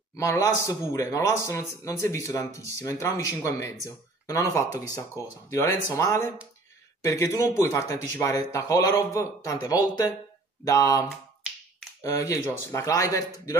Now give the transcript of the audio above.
Manolas pure, Manolas non si è visto tantissimo, entrambi 5,5. Non hanno fatto chissà cosa. Di Lorenzo male, perché tu non puoi farti anticipare da Kolarov tante volte, da chi è Joss? Da Kluivert. Di